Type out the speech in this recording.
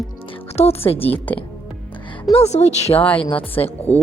Хто це, діти? Ну, звичайно, це.